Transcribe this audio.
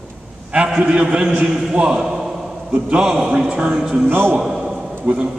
After the avenging flood, the dove returned to Noah with an